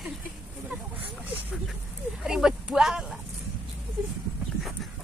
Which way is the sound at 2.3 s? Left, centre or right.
Centre.